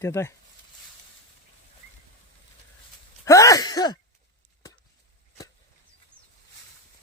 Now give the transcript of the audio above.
त्यात आहे.